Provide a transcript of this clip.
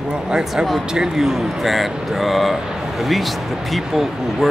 Well, I would tell you that at least the people who work